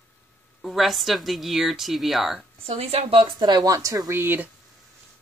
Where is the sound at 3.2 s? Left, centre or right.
Right.